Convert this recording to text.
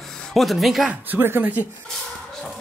Ô, Antônio, vem cá. Segura a câmera aqui.